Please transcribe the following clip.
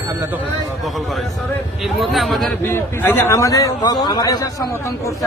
আমরা দখল করাইছি। এর মধ্যে আমাদের এই যে আমাদের সমর্থন করছে।